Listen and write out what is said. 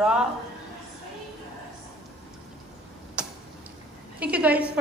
Thank you guys for